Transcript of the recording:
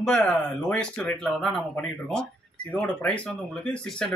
ரொம்ப லோயஸ்ட் ரேட்டில் தான் நம்ம பண்ணிட்டு இருக்கோம். இதோட ப்ரைஸ் வந்து உங்களுக்கு 600.